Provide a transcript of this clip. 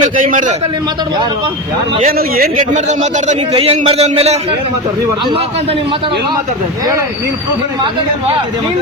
ಮೇಲೆ ಕೈ ಮಾಡ್ದೆ. ನೀನ್ ಮಾತಾಡ್ಬೋದಪ್ಪ? ಏನು ಏನ್ ಕೆಟ್ಟ ಮಾಡ್ದೆ ಮಾತಾಡ್ದೆ? ನೀನ್ ಕೈ ಹೆಂಗ್ ಮಾಡ್ದೆ ಅವನ ಮೇಲೆ? ಅಮ್ಮ ಅಕ್ಕ ಅಂತ ನೀನ್ ಮಾತಾಡಲ್ವಾ? ನೀನ್ ಮಾತಾಡ್ಲ್ವಾ? ನೀನ್.